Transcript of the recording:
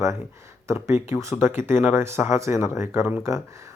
आहे. तर PQसुद्धा किती येणार आहे? 6च येणार आहे, कारण का?